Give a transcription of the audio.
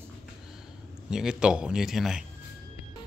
Những cái tổ như thế này.